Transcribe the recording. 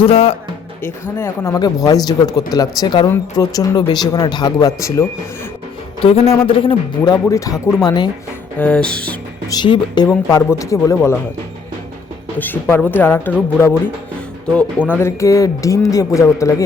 বন্ধুরা, এখানে এখন আমাকে ভয়েস রেকর্ড করতে লাগছে, কারণ প্রচণ্ড বেশি ওখানে ঢাক বাজছিল। তো এখানে আমাদের এখানে বুড়াবুড়ি ঠাকুর মানে শিব এবং পার্বতীকে বলে বলা হয়। তো শিব পার্বতীর আর একটা রূপ বুড়াবুড়ি। তো ওনাদেরকে ডিম দিয়ে পূজা করতে লাগে।